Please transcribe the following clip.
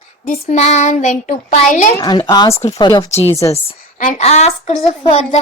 This man went to Pilate and asked for of Jesus. And asked for the